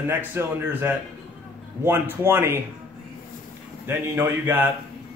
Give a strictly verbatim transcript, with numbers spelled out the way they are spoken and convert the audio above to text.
The next cylinder's at one twenty, then you know you got